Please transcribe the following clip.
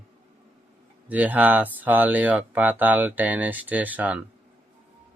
জিহাছল-ইয়ক Paatal train station.